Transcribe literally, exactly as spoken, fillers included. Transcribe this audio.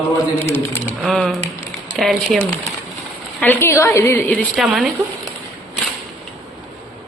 Calcium. హల్కీగో, ఇది ఇది ఇష్టమా నీకు?